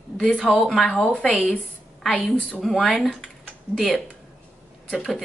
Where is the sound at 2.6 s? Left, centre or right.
Centre.